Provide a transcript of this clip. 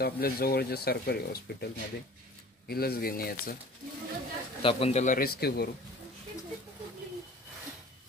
आपल्या जवळच्या सरकारी हॉस्पिटलमध्ये इलाज घेणे याचं. तर आपण त्याला रेस्क्यू करू.